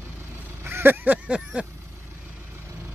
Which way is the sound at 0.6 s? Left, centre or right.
Right.